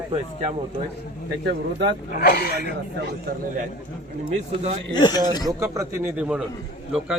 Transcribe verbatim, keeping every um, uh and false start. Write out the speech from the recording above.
होतोय, स्कॅम होतोय, त्याच्या विरोधात आंबोलीवाले रस्त्यावर उतरलेले आहेत आणि मी सुद्धा एक लोकप्रतिनिधी म्हणून लोकां.